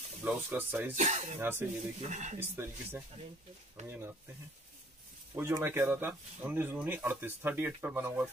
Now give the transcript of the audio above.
Blouse का size यहाँ से ये देखिए इस तरीके से हम ये नापते हैं। वो जो मैं कह रहा था 19 दूनी 38, 38 पे बना हुआ।